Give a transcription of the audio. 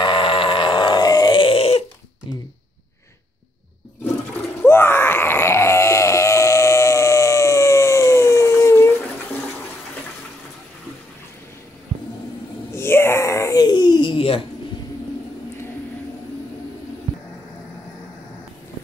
Yay!